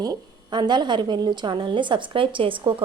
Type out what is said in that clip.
అందాల హరివిల్లు ఛానల్ని సబ్స్క్రైబ్ చేసుకోక.